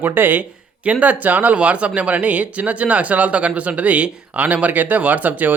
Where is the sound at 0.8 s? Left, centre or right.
Right.